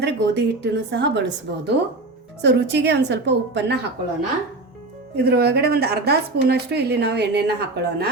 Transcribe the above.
ಅಂದರೆ ಗೋಧಿ ಹಿಟ್ಟನ್ನು ಸಹ ಬಳಸ್ಬೋದು. ಸೊ ರುಚಿಗೆ ಒಂದು ಸ್ವಲ್ಪ ಉಪ್ಪನ್ನು ಹಾಕೊಳ್ಳೋಣ. ಇದ್ರೊಳಗಡೆ ಒಂದು ಅರ್ಧ ಸ್ಪೂನಷ್ಟು ಇಲ್ಲಿ ನಾವು ಎಣ್ಣೆನ ಹಾಕೊಳ್ಳೋಣ.